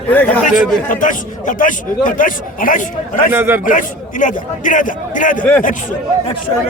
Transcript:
27, 27, 27, 28, 28, 28, 3000, 3000, 3000, 100, 100।